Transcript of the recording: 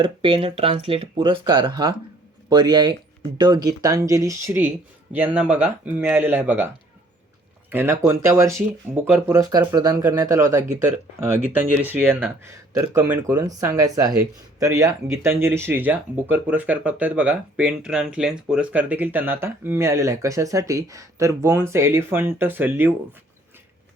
तर pen translate पुरस्कार हा पर्याय ड गीतांजली श्री यांना बघा मिळालेला आहे. बघा, यांना कोणत्या वर्षी बुकर पुरस्कार प्रदान करण्यात आला होता गीतांजली श्री यांना? तर कमेंट करून सांगायचं आहे. तर या गीतांजली श्री ज्या बुकर पुरस्कार प्राप्त आहेत बघा, पेन ट्रान्सलेट पुरस्कार देखील त्यांना आता मिळालेला आहे. कशासाठी? तर वन्स एलिफंटस लिव्ह.